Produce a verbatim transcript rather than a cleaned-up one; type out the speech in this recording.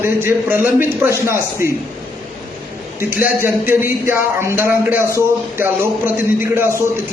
जे प्रलंबित प्रश्न असतील, तिथल्या जनतेने त्या आमदारांकडे असो, त्या लोकप्रतिनिधीकडे असो, तिथल्या.